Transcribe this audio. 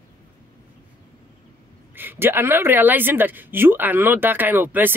They are now realizing that you are not that kind of person.